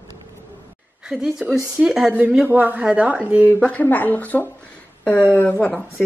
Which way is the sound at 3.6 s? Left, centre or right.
Centre.